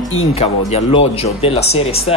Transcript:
Incavo di alloggio della serie.